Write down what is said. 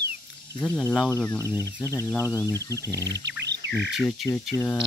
Rất là lâu rồi mọi người, rất là lâu rồi mình không thể, mình chưa.